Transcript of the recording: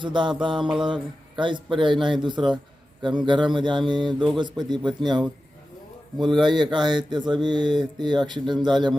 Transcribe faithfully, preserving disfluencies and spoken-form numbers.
सुद्धा आता आम्हाला काहीच पर्याय नाही दुसरा, कारण घरामध्ये आम्ही दोघंच पती पत्नी आहोत. मुलगा एक आहे, त्याचा बी ते ॲक्सिडेंट झाल्यामुळे.